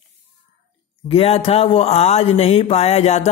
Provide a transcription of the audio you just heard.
गया था वो आज नहीं पाया जाता।